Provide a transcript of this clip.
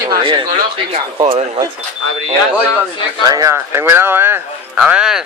Más ecológica. Joder, macho. Venga, ten cuidado, ¿eh? A ver.